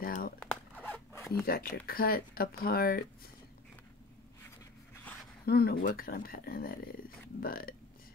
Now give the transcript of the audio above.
Out. You got your cut apart. I don't know what kind of pattern that is, but.